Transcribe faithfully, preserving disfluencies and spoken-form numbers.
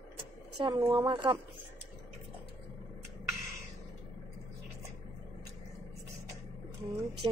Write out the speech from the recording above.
แซ่บนัวมากครับ